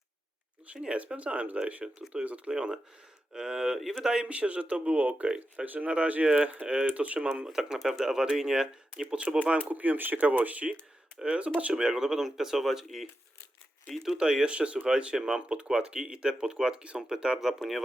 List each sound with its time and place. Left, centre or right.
0.7 s speech: right
1.8 s speech: right
2.2 s speech: right
2.5 s speech: centre
4.3 s speech: right
5.6 s speech: right
5.9 s speech: right
7.4 s speech: centre
9.6 s speech: right
11.7 s speech: centre
14.2 s speech: centre
14.5 s speech: right
17.4 s speech: centre